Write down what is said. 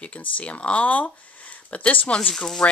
You can see them all. But this one's gray.